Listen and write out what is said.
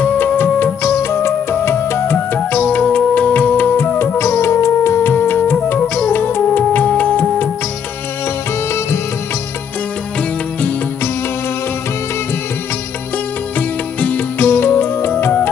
(no speech)